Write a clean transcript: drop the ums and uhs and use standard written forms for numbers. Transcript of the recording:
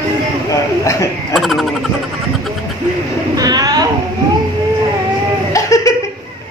Ano?